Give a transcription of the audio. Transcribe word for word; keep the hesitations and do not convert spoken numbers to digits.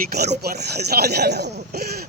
ઘર ઉપર.